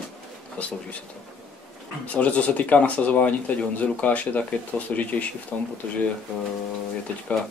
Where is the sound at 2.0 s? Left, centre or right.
Left.